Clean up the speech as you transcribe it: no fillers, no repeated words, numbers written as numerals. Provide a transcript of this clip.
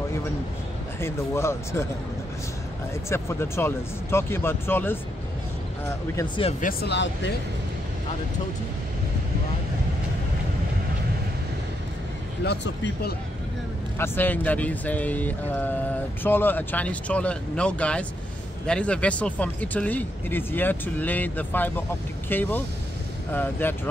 Even in the world, except for the trawlers. Talking about trawlers, we can see a vessel out there, out of Toti. Right? Lots of people are saying that is a trawler, a Chinese trawler. No, guys, that is a vessel from Italy. It is here to lay the fiber optic cable that